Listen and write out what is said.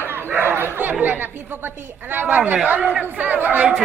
เงียบเลยนะผิดปกติอะไรวะ นั่นแหละ เดือดร้อนลูกผู้เสือ